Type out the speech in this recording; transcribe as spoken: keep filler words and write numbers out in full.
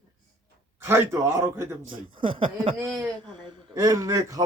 খাই তো, আরো খাইতে চাই। এমনি খানাই। এমনি।